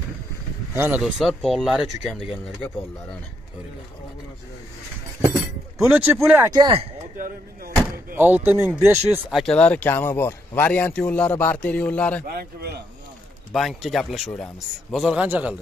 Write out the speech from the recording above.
Mana do'stlar, pollari chukam deganlarga pollari ana ko'ringlar holatini. Pulichi puli aka? 6500 akalar, kami bor. Variant yo'llari, barter yo'llari. Bankka beramiz. Bankka gaplashaveramiz. Bozor qancha qildi?